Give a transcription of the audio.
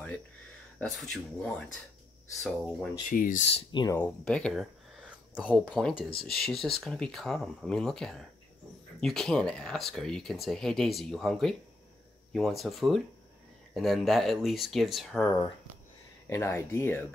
It. That's what you want. So when she's, you know, bigger, the whole point is she's just going to be calm. I mean, look at her. You can't ask her. You can say, hey, Dayzee, you hungry? You want some food? And then that at least gives her an idea.